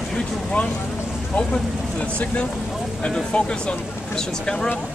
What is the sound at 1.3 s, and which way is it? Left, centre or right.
Speech, left.